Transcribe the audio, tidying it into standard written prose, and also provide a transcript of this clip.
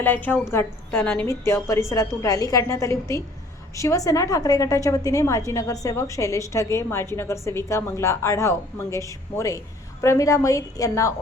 कार्यालयाच्या उद्घाटनानिमित्त परिसरातून रॅली काढण्यात आली होती. शिवसेना ठाकरे गटाच्या वतीने माजी नगरसेवक शैलेश ढगे, माजी नगरसेविका मंगला आढाव, मंगेश मोरे, प्रमिला मैद यांना.